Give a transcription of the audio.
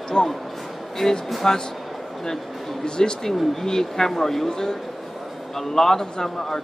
Drone is because the existing Yi camera user, a lot of them are